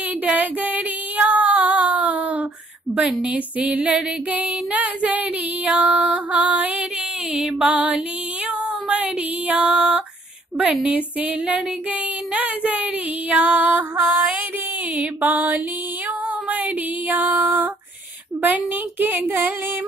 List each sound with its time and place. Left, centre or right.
0.2 s female singing: right
7.3 s music: centre
8.8 s a sound: centre
10.6 s female singing: right
12.4 s speech: right
13.3 s female singing: right
16.4 s music: right
18.4 s a woman's voice: right